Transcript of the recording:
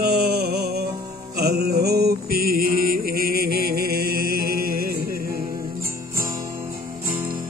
Aloupi e.